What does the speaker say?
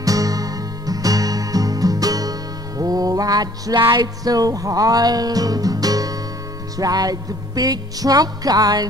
Oh, I tried so hard, tried the big trump card.